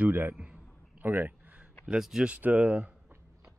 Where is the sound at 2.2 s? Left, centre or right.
Right.